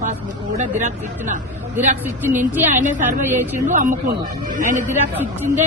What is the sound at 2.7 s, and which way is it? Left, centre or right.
Speech, right.